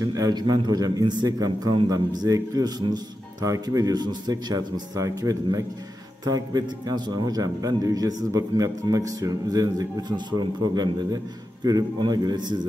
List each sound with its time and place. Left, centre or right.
0.1 s a man's voice: centre